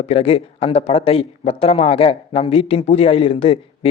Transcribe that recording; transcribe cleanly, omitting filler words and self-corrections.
பிறகு அந்த படத்தை பத்திரமாக நம் வீட்டின் பூஜை அறையிலிருந்து.